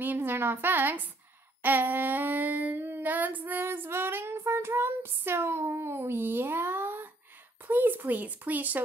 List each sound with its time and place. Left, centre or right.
0.0 s a woman's voice: right
1.6 s a sound: right
7.6 s speech: right